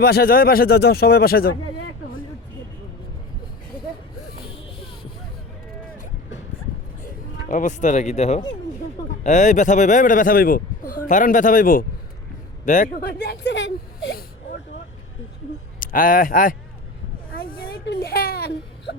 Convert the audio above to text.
বাসায় যাও, বাসায় যাও, যাও সবাই বাসায় যাও। অবস্থাটা কি দেখো। এই ব্যথা পাইবো, এই বেটা ব্যথা পাইবো, ফারান ব্যথা পাইবো, দেখ। আয় আয় আয়। একটু নেন।